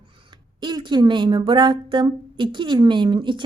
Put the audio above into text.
İlk ilmeğimi bıraktım. İki ilmeğimin